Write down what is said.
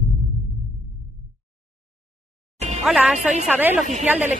Hola, soy Isabel, oficial del